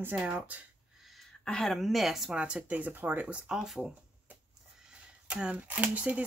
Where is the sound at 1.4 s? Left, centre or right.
Centre.